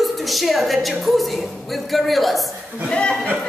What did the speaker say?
To share the jacuzzi with gorillas.